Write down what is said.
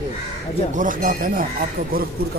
ये गोरखनाथ है ना आपका, गोरखपुर का।